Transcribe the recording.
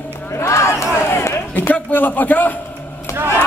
И как было пока?